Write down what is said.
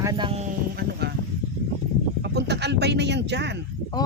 Ng ano ah. Papuntang Albay na yan dyan.